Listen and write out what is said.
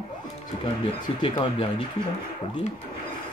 C'était quand même bien ridicule, hein, faut le dire.